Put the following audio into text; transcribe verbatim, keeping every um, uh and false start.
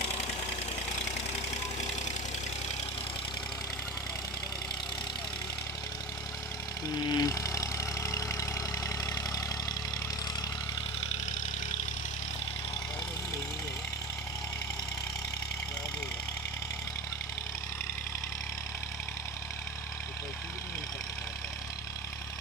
हम्म।